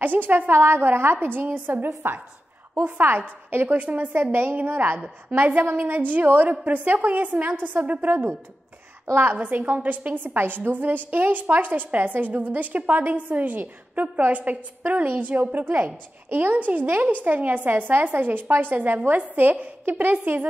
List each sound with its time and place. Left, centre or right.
0.0 s a woman's voice: right
16.5 s a woman's voice: right